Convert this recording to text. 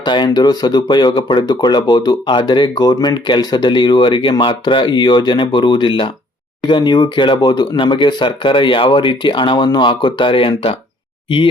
ತಾಯಂದಿರು ಸದುಪಯೋಗ ಪಡೆದುಕೊಳ್ಳಬಹುದು. ಆದರೆ ಗೌರ್ಮೆಂಟ್ ಕೆಲಸದಲ್ಲಿ ಇರುವವರಿಗೆ ಮಾತ್ರ ಈ ಯೋಜನೆ ಬರುವುದಿಲ್ಲ. ಈಗ ನೀವು ಕೇಳಬಹುದು, ನಮಗೆ ಸರ್ಕಾರ ಯಾವ ರೀತಿ ಹಣವನ್ನು ಹಾಕುತ್ತಾರೆ ಅಂತ. ಈ.